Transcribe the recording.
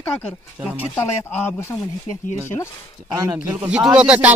کۄکٕر۔ نَتہٕ چھُ تَلَے یَتھ آب گژھان، وۄنۍ ہیٚکہِ نہٕ یَتھ نیٖرِتھ شیٖنَس۔ اہن حظ، بِلکُل۔ یہِ تُلو تۄہہِ۔